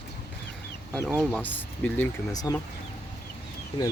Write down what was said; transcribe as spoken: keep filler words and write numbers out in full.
Hani olmaz bildiğim kümes ama yine.